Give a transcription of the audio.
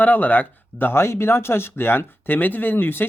Alarak daha iyi bilanço açıklayan temettü verimli yüksek.